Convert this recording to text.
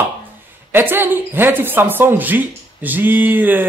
أتاني هاتف سامسونج J.